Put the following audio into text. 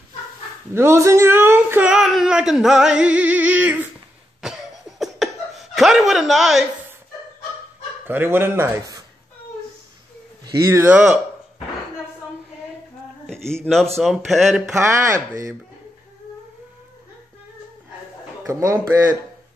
Losing you, cutting like a knife. Cut it with a knife. Cut it with a knife. Heat it up. Eating up some patty pie. Eating up some patty pie, baby. Come on, Pat.